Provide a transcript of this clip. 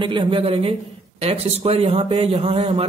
के लिए हम क्या करेंगे, एक्स स्क्वायर यहाँ पे यहाँ है हमारा।